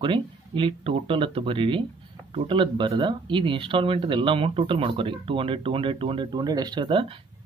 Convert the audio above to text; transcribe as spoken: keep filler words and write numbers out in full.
ಇಲ್ಲಿ ಟೋಟಲ್ ಅಂತ ಬರೀರಿ. ಟೋಟಲ್ ಅದು ಬರದ ಇದು ಇನ್ಸ್ಟಾಲ್ಮೆಂಟ್ ಎಲ್ಲ ಅಮೌಂಟ್ ಟೋಟಲ್ ಮಾಡ್ಕೊರಿ. Two hundred two hundred two hundred two hundred ಎಷ್ಟು ಅದ?